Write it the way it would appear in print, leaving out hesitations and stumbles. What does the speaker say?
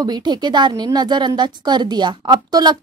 भी ठेकेदार ने नजरअंदाज कर दिया। अब तो लगता।